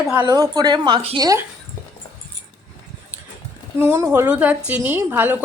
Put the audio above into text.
ভালো করে মাখিয়ে নুন, হলুদ আর চিনি ভালো।